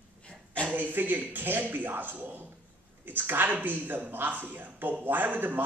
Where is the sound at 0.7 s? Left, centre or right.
Right.